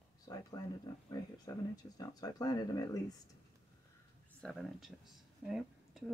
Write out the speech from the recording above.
So I planted them right here, 7 inches down. So I planted them at least 7 inches, right? To the